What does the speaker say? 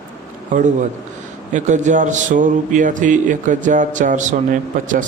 હળવદ 1100 રૂપિયાથી 1450.